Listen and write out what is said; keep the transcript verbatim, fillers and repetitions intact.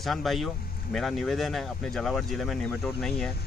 किसान भाइयों, मेरा निवेदन है, अपने झालावाड़ जिले में नेमेटोड नहीं है।